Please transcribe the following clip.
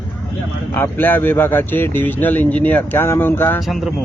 आपल्या विभागाचे divisional engineer, क्या नाम है उनका? चंद्रमोहन.